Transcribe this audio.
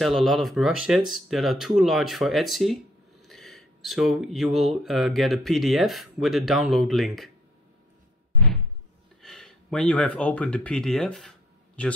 Sell a lot of brush sets that are too large for Etsy, so you will get a PDF with a download link. When you have opened the PDF, just